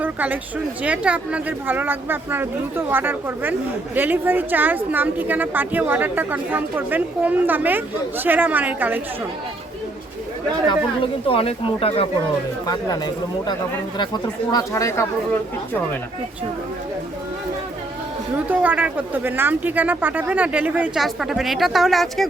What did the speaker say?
Collection, যেটা আপনাদের ভালো লাগবে আপনারা দ্রুত অর্ডার করবেন। ডেলিভারি চার্জ, নাম ঠিকানা পাঠিয়ে অর্ডারটা কনফার্ম করবেন। কম দামে সেরা মানের কালেকশন। কাপড়গুলো কিন্তু অনেক মোটা কাপড় হবে, পাতলা না, এগুলো মোটা কাপড়ের ভিতরে একমাত্র পোড়া ছাড়াই কাপড়গুলোর কিচ্ছু হবে না। কিচ্ছু হবে না। দ্রুত অর্ডার করতে হবে, নাম ঠিকানা পাঠাবেন আর ডেলিভারি চার্জ পাঠাবেন। এটা তাহলে আজকে।